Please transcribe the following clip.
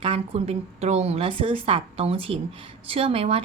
การคุณเป็นตรงและซื่อสัตย์ตงฉิน เชื่อไหมว่า